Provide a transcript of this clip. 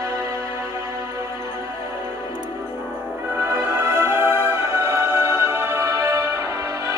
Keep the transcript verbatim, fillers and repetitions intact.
(no speech)